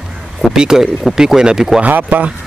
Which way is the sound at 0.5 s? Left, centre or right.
Centre.